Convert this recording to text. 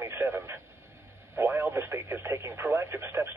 27th. While the state is taking proactive steps